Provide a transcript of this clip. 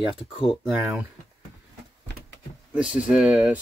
You have to cut down. This is a